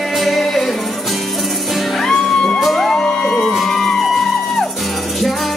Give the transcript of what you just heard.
Oh, I'm